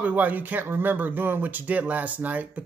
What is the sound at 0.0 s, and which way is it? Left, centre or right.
Speech, right.